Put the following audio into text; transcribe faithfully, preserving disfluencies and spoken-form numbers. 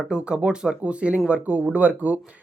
Cupboards work, ceiling work, wood work.